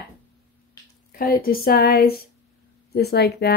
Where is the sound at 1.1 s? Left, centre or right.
Left.